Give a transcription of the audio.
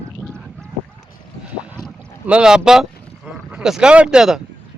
मग आप्पा, कसं काय वाटतंय आता?